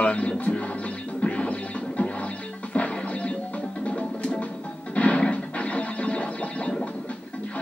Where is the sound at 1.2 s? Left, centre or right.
Left.